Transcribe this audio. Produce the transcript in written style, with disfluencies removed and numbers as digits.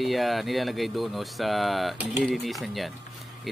Nilalagay doon, no, sa nililinisan yan.